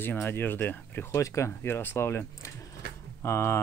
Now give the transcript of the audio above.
Магазина одежды Приходько в Ярославле.